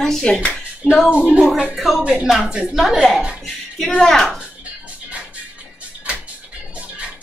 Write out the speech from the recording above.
No more COVID nonsense. None of that. Get it out.